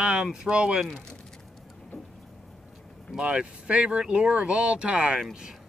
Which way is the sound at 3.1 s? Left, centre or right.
Centre.